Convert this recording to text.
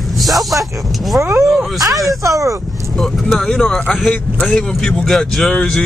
So fucking rude. No, I you so rude? No, you know, I hate when people got jerseys.